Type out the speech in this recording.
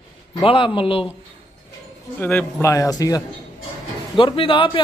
باہلا من لو ایہدے بنایا سیگا۔ گرپریت آ پیا۔